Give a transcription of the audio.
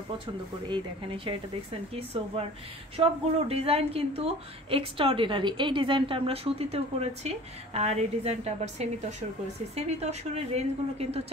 পছন্দ করি। এই দেখেন এই শাড়িটা দেখছেন কি সোভার, সবগুলো ডিজাইন কিন্তু এক্সট্রাঅর্ডিনারি। এই ডিজাইনটা আমরা সুতিতেও করেছি, আর এই ডিজাইনটা আবার সেমি তসর করেছি। সেমি তসরের রেঞ্জগুলো কিন্তু